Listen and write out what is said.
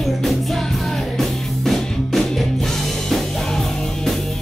Inside.